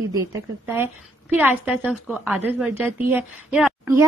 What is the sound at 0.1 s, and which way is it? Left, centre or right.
A woman's voice, centre.